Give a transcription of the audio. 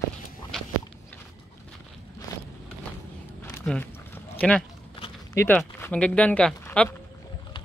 Kina. Dito, magagdan ka. Up.